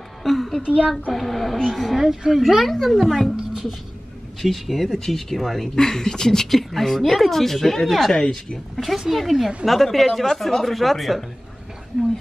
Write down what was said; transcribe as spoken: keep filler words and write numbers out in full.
Это я говорила уже. Жаль там на маленькие чички. Чички, это чички маленькие. Чички. А Это чички. Это, это чаечки. А что снега нет? Надо переодеваться и выгружаться.